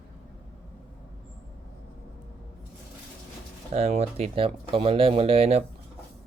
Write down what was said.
5 งวดติดนะครับ ก็มาเริ่มกันเลยนะครับ